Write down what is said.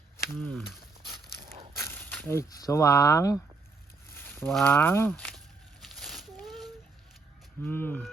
ไอ้สว่าง สว่าง